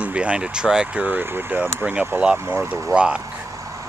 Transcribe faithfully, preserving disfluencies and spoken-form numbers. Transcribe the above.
Behind a tractor, it would uh, bring up a lot more of the rock.